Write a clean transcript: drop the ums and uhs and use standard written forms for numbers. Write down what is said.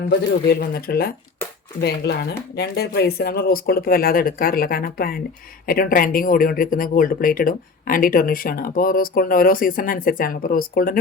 50 രൂപയിൽ വന്നിട്ടുള്ള ബാങ്കിളാണ്. രണ്ട് പ്രൈസ്. നമ്മൾ റോസ് ഗോൾഡ് ഇപ്പോൾ വല്ലാതെ എടുക്കാറില്ല. കാരണം ഇപ്പോൾ ഏറ്റവും ട്രെൻഡിങ് ഓടിക്കൊണ്ടിരിക്കുന്ന ഗോൾഡ് പ്ലേറ്റഡും ആൻറ്റി ടെർണിഷാണ്. അപ്പോൾ റോസ് ഗോൾഡിന്റെ ഓരോ സീസൺ അനുസരിച്ചാണ്. അപ്പോൾ റോസ് ഗോൾഡിന്റെ.